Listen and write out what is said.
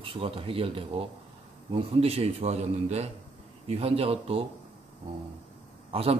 복수가 다 해결되고 몸 컨디션이 좋아졌는데 이 환자가 또 아산.